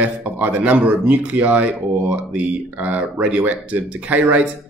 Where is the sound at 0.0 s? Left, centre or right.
Right.